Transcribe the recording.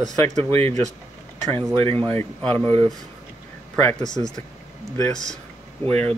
Effectively just translating my automotive practices to this, where